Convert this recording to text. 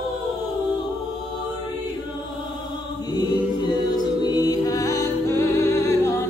Angels we have heard on.